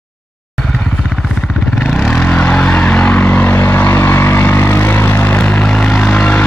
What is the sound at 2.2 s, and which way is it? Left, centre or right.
Vehicle, centre.